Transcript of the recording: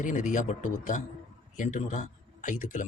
ನದಿಯ ಒಟ್ಟು ಉದ್ದ 805 ಕಿಲೋಮೀಟರ್.